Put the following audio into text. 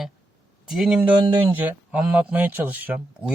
Dilim döndüğünce anlatmaya çalışacağım.